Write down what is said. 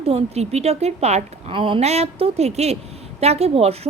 ত্রিপিটকের পাঠ অনায়ত্ত থেকে তাকে ভস্ম।